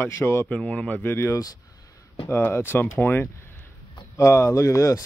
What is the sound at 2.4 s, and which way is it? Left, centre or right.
Speech, left.